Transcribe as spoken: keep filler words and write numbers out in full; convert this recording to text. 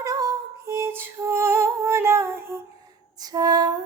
কিছু নাহি চাই।